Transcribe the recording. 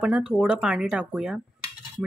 आपण ना थोडं पाणी टाकूया.